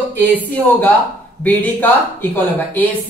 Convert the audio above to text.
तो AC होगा BD का इक्वल होगा, AC।